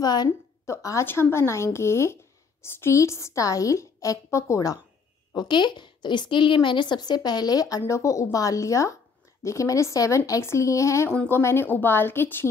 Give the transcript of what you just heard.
One. तो आज हम बनाएंगे street style egg pakora. Okay, तो इसके लिए मैंने सबसे पहले अंडों को उबाल लिया। देखिए मैंने 7 एग्स लिए हैं, उनको मैंने उबाल के छीन।